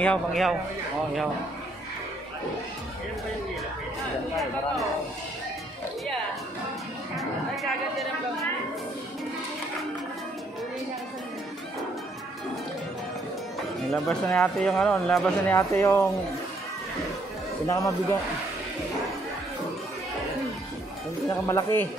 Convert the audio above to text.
Ihaw, pang ihaw. Oh, ihaw. Kuya, ay gaganda ng bangus. Nilabas na ni ate yung ano, nilabas na ni ate yung pinakamabigat. Yung pinakamalaki.